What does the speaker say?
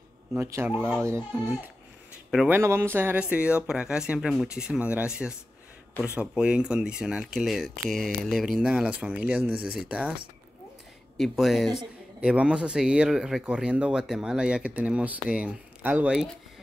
No charlado directamente. Pero bueno, vamos a dejar este video por acá. Siempre muchísimas gracias por su apoyo incondicional que le brindan a las familias necesitadas. Y pues vamos a seguir recorriendo Guatemala, ya que tenemos algo ahí.